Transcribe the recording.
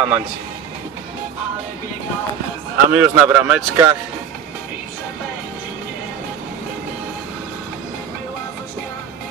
Stanąć. A my już na brameczkach.